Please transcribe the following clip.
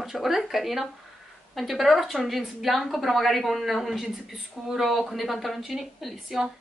Cioè, guardate che carino. Anche per ora c'è un jeans bianco, però magari con un jeans più scuro, con dei pantaloncini, bellissimo.